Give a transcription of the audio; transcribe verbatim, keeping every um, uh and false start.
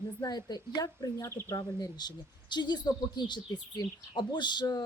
Не знаєте, як прийняти правильне рішення, чи дійсно покінчити з цим, або ж.